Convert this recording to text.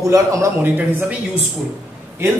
আমরা মনিটর হিসাবে ইউজ করি।